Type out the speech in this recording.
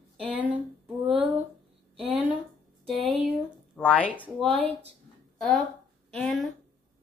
And blue and they light light up in.